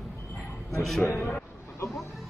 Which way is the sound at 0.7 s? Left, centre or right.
Centre.